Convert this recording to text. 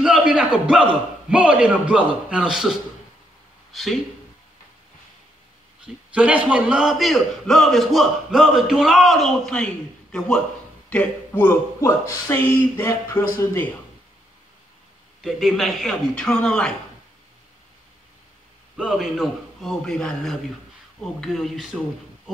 Love you like a brother, more than a brother and a sister. See? See? So that's what love is. Love is what? Love is doing all those things that what? That will what? Save that person there. That they might have eternal life. Love ain't no, oh baby, I love you. Oh girl, you so,